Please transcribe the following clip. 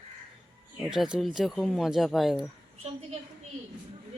এটা তুলতে খুব মজা পায় ও।